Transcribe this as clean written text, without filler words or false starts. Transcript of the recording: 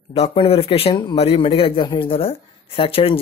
Document verification మరియు medical examination ద్వారా select చేయడం.